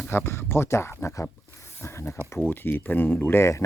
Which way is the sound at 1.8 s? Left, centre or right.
Left.